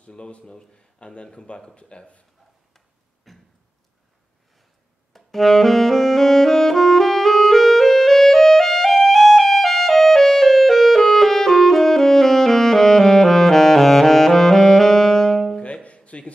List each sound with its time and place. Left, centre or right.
0.0 s speech: left
3.3 s a sound: centre
5.1 s saxophone: centre
15.6 s music: left